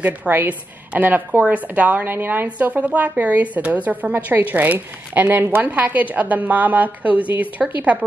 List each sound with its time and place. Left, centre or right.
0.3 s a woman's voice: right
2.4 s a woman's voice: right